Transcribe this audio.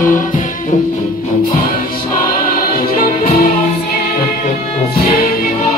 Marsz, marsz Dąbrowski, z ziemi.